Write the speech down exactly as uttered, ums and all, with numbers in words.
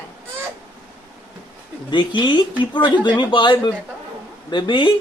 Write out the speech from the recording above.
দেখি কি পড়েছো তুমি পায়ে বেবি?